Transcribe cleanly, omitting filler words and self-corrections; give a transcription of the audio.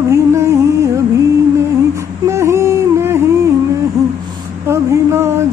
अभी नहीं, अभी नहीं, नहीं नहीं नहीं, अभी ना।